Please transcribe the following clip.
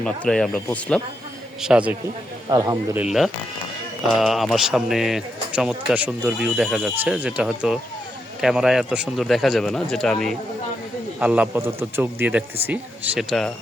মাত্রায় আমরা পৌঁছলাম সাজেকে। আলহামদুলিল্লাহ। আমার সামনে চমৎকার সুন্দর ভিউ দেখা যাচ্ছে, যেটা হয়তো ক্যামেরায় এত সুন্দর দেখা যাবে না, যেটা আমি আল্লাহ প্রদত্ত চোখ দিয়ে দেখতেছি সেটা।